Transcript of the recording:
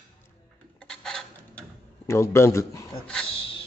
Don't bend it. That's.